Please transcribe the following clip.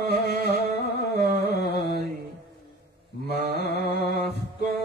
মাফ।